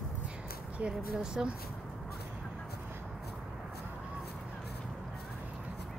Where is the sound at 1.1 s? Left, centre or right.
Centre.